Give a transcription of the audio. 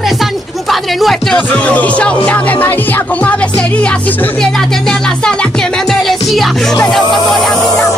Rezan un Padre Nuestro y yo un Ave María como ave sería si pudiera tener las alas que me merecía. Pero como la vida.